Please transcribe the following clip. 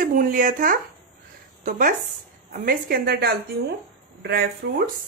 भून लिया था, तो बस अब मैं इसके अंदर डालती हूँ ड्राई फ्रूट्स।